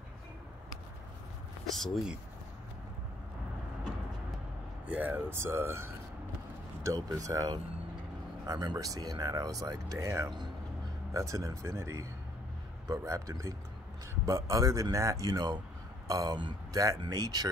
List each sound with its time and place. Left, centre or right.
1.7 s speech: centre
4.8 s speech: centre
7.0 s speech: right